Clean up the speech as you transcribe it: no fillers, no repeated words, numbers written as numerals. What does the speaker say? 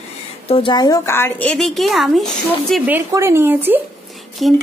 তো যাই হোক, আর এদিকে আমি সবজি বের করে নিয়েছি, কিন্তু।